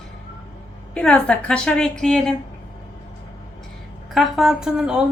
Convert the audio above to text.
Biraz da kaşar ekleyelim. Kahvaltının